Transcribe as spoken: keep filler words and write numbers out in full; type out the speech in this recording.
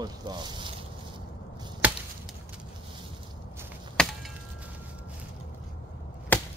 Stop.